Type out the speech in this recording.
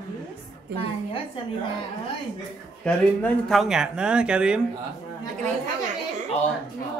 Karim nă thâo ngă nă, Karim. Karim thâo ngă.